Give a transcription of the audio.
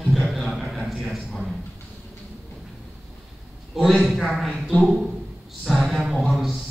Juga dalam keadaan sehat semuanya. Oleh karena itu, saya mohon.